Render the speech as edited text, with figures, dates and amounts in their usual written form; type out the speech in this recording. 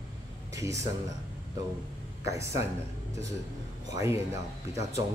提升了，都改善了，就是还原到比较中。